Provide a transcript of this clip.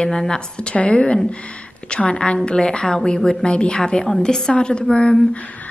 And then that's the two, and try and angle it how we would maybe have it on this side of the room.